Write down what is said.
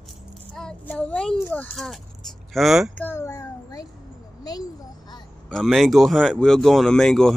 The mango hunt. Huh? Go on a mango hunt. A mango hunt? We'll go on a mango